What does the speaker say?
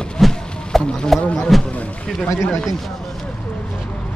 Maro, maro, maro. Fighting, fighting.